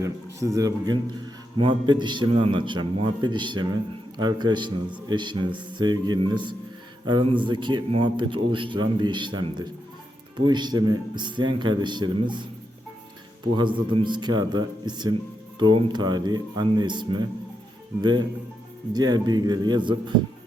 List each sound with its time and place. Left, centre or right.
0.0 s a man's voice: centre
13.6 s a man's voice: right
18.9 s speech: centre